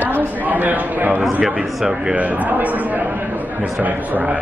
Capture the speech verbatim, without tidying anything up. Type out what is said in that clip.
Oh, this is gonna be so good. I'm gonna start with the fries.